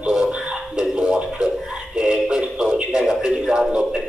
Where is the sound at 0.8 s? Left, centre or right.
Centre.